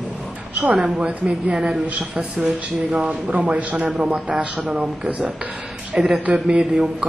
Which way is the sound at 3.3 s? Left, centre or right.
Right.